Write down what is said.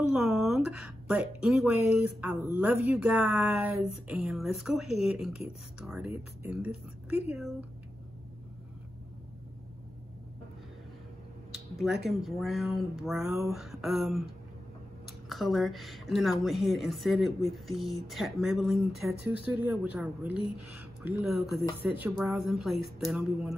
Long. But anyways, I love you guys, and let's go ahead and get started in this video. Black and brown brow color, and then I went ahead and set it with the Maybelline Tattoo Studio, which I really, really love because it sets your brows in place. They don't be wanting.